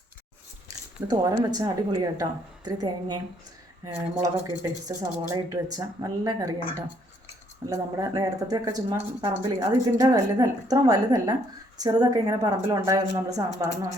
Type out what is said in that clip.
ഇത് തോരൻ വെച്ചാൽ അടിപൊളിയാട്ടോ. ഇത്തിരി തേങ്ങയും മുളകൊക്കെ ഇട്ട് ഇച്ചിരി സവോള ഇട്ട് വെച്ചാൽ നല്ല കറിയാട്ടോ. നല്ല നമ്മുടെ നേരത്തെയൊക്കെ ചുമ്മാ പറമ്പിൽ, അത് ഇതിന്റെ വലുതല്ല, ഇത്ര വലുതല്ല, ചെറുതൊക്കെ ഇങ്ങനെ പറമ്പിലുണ്ടായിരുന്നു നമ്മൾ സാമ്പാറിനോ.